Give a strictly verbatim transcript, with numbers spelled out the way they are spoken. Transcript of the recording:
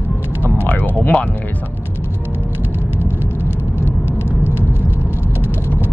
唔係喎，好問嘅其實。